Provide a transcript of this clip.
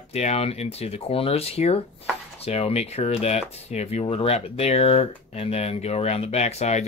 Down into the corners here. So make sure that, if you were to wrap it there and then go around the backside,